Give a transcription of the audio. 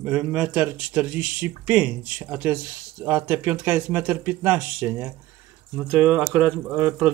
1,45 m, a T5 jest 1,15 m, nie? No to akurat.